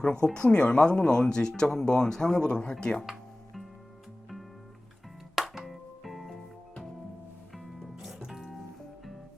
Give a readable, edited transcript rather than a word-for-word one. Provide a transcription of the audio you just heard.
그럼 거품이 얼마 정도 나오는지 직접 한번 사용해 보도록 할게요.